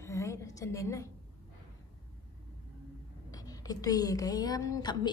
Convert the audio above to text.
Đấy, chân nến này. Thì tùy cái thẩm mỹ.